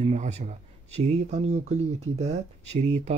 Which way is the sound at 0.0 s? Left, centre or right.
Right.